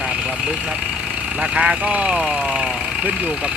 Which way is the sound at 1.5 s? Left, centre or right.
Centre.